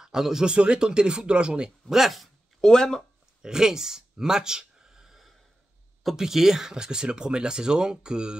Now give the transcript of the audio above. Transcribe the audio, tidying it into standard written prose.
Ah non, je serai ton téléfoot de la journée. Bref, OM, Reims, match compliqué, parce que c'est le premier de la saison, que